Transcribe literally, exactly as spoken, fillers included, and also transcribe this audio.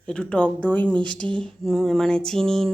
একটু টক দই, মিষ্টি, মানে চিনি।